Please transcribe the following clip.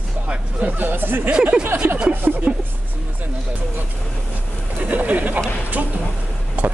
はい。すみません、なんか。ちょっと待って。